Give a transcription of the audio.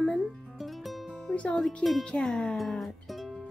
Where's all the kitty cat?